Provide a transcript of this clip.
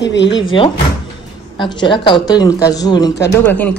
Hivi ilivyo. Actually, aka hoteli ni kazuri, ni kadogo lakini.